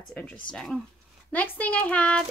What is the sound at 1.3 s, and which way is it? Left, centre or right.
Speech, centre.